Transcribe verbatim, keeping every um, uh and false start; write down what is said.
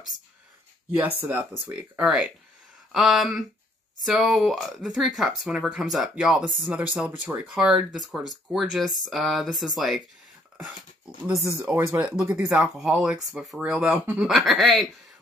Yes to that this week. All right. Um, so the Three of Cups, whenever it comes up, y'all, this is another celebratory card. This card is gorgeous. Uh, this is like, this is always what, it, look at these alcoholics, but for real though. All right.